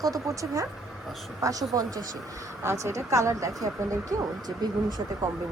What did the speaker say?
কত পড়ছে ভাইয়া? 550। আচ্ছা, এটা কালার দেখে আপনাদেরকেও যে বেগুনির সাথে কম্বিনেশন।